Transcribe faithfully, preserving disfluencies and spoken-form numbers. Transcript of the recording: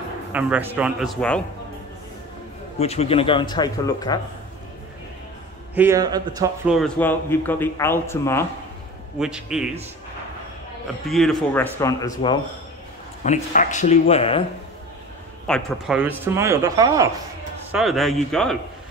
And restaurant as well, which we're gonna go and take a look at. Here at the top floor as well, you've got the Altamar, which is a beautiful restaurant as well. And it's actually where I proposed to my other half. So there you go.